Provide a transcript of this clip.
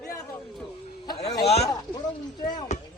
અરે વાહ.